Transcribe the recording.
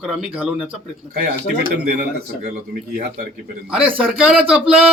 आम्ही घालवण्याचा प्रयत्न करू. काही अल्टिमेटम देणार का सरकारला तुम्ही की ह्या तारखेपर्यंत? अरे, सरकारच आपलं.